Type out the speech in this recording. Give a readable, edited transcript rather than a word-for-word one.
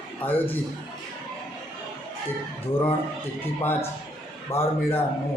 આયોજિત એક ધોરણ 1થી 5 બાળ મેળાનું.